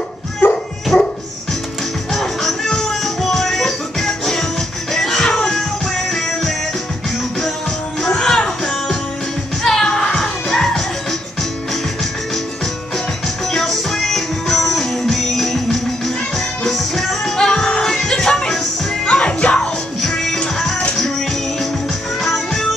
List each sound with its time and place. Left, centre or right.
0.4 s dog: left
0.9 s dog: centre
2.1 s music: centre
8.1 s music: centre
13.5 s music: centre
19.0 s music: left
22.2 s music: centre